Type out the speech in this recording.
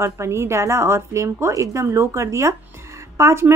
और पनीर डाला और फ्लेम को एकदम लो कर दिया। 5 मिनट।